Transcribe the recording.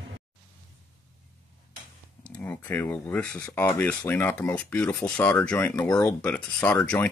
Okay, well, this is obviously not the most beautiful solder joint in the world, but it's a solder joint.